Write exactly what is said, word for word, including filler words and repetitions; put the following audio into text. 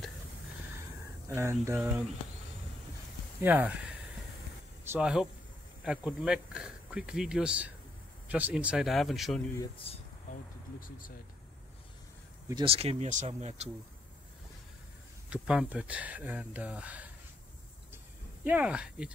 And um, yeah, so I hope I could make quick videos just inside. I haven't shown you yet how it looks inside. We just came here somewhere to to pump it, and uh, yeah, it.